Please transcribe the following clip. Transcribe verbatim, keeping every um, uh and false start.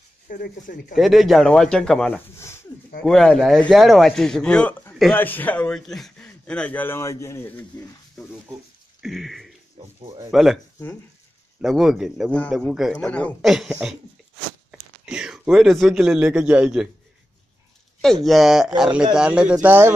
Kai dai ka sani. Kai dai gyara waken kamala. Ko ya la ya gyara wace shi ko. Yo, ba shi aboki. Ina gyaran wake ne ya ɗauke ni. To ɗauko. Ɗauko ai. Bala. Hmm? Ɗago ga ɗago ɗago ka ɗago. Kamar hau. Wai da soki lalle kake aiki. Ya Arlita Arlita ta yi.